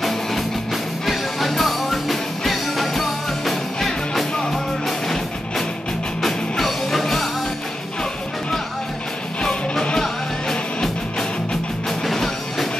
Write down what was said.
Get in my car, get in my car, get in my car. Go for a ride, go for a ride, go for a ride.